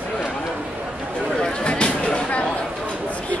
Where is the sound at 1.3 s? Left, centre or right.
Left.